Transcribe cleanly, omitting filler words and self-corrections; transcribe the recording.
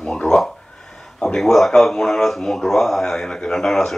3 ரூபா அப்படிங்கும்போது அக்காவுக்கு 3ஆம் கிளாஸ் 3 ரூபா, எனக்கு 2ஆம் கிளாஸ்.